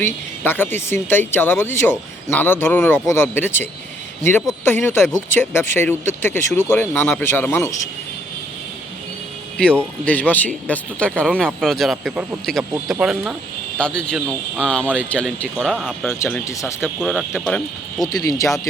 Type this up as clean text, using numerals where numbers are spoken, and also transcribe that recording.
ডাকাতি, ছিনতাই, চাঁদাবাজি সহ নানা ধরনের অপরাধ বেড়েছে। নিরাপত্তাহীনতায় ভুগছে ব্যবসায়ীর উদ্যোগ থেকে শুরু করে নানা পেশার মানুষ। প্রিয় দেশবাসী, ব্যস্ততার কারণে আপনারা যারা পেপার পত্রিকা পড়তে পারেন না তাদের জন্য আমার এই চ্যানেলটি করা। আপনারা চ্যানেলটি সাবস্ক্রাইব করে রাখতে পারেন। প্রতিদিন জাতীয়।